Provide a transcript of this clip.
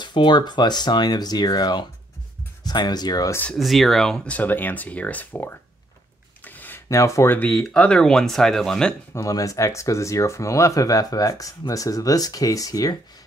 4 plus sine of 0, sine of 0 is 0, so the answer here is 4. Now for the other one-sided limit, the limit is x goes to 0 from the left of f of x. This is this case here.